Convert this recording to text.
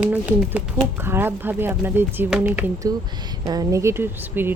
কিন্তু খুব খারাপভাবে আপনাদের জীবনে কিন্তু নেগেটিভ স্পিরিট।